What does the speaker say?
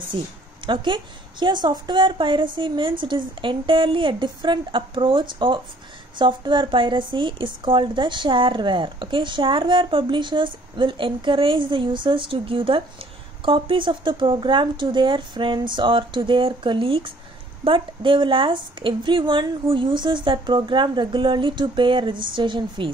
Okay, here software piracy means it is entirely a different approach of software piracy is called the shareware. Okay, shareware publishers will encourage the users to give the copies of the program to their friends or to their colleagues, but they will ask everyone who uses that program regularly to pay a registration fee.